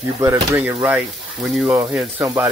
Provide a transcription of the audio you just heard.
You better bring it right when you are hearing somebody.